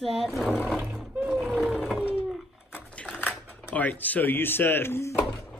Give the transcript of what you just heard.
All right, so you said.